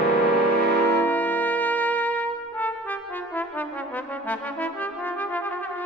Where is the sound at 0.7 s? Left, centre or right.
Right.